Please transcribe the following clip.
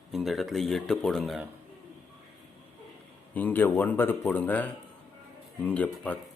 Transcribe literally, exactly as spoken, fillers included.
இந்த இடத்துல எட்டு போடுங்க. இங்கே ஒன்பது போடுங்க. இங்கே பத்து.